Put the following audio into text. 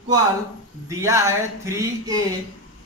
Equal दिया है 3a।